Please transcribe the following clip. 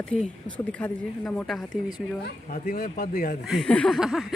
हाथी उसको दिखा दीजिए, इतना मोटा हाथी बीच में जो है। हाथी में पद दिखा दीजिए।